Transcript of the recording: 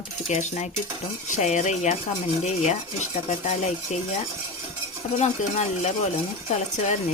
നോട്ടിഫിക്കേഷനായി കിട്ടും. ഷെയർ ചെയ്യുക, കമൻറ്റ് ചെയ്യുക, ഇഷ്ടപ്പെട്ടാൽ ലൈക്ക് ചെയ്യുക. അപ്പോൾ നമുക്ക് നല്ല പോലെ ഒന്ന് തിളച്ച് വരണേ.